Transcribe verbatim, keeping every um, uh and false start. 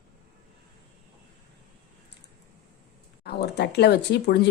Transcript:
நான் ஒரு தட்டில் வச்சு புழிஞ்சு.